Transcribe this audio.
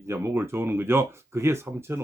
이제 목을 조는 거죠. 그게 3,000.